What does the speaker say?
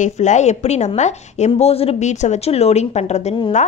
லைஃப்பில் எப்படி நம்ம எம்போஸ்டு பீட்ஸை வச்சு லோடிங் பண்ணுறதுன்னு தான்.